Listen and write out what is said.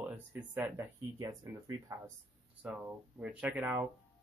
Is his set that he gets in the Freepass. So we're gonna check it out.